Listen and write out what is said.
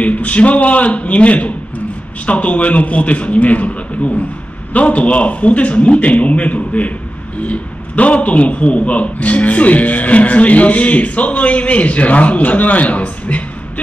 芝は2メートル、下と上の高低差2メートルだけど、ダートは高低差2.4メートルで、ダートの方がきつい。きついらしい。そのイメージは全くないな。ですね。って。